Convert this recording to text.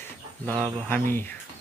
ल अब हामी।